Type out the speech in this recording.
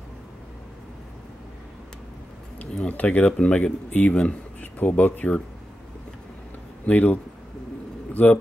You want to take it up and make it even. Just pull both your needles up.